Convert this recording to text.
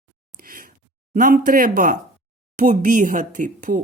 Нам треба побігати по